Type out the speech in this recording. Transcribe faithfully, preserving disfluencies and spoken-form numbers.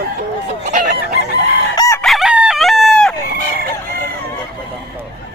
Tusok.